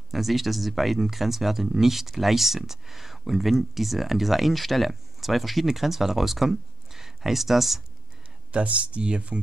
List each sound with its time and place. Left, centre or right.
0.1 s speech: centre
8.5 s speech: right